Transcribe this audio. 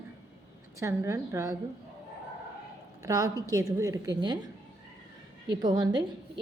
சந்திரன், ராகு கேதுவும் இருக்குங்க. இப்போ வந்து.